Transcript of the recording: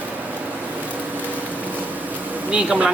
นี่กำลัง